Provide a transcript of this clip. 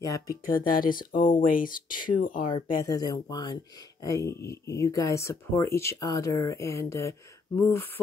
Yeah, because that is always two are better than one. You guys support each other and move.